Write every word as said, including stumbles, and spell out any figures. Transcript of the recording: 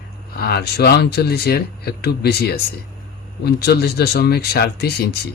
আর সোয়া উনচল্লিশের একটু বেশি আছে, উনচল্লিশ দশমিক সাঁত্রিশ ইঞ্চি।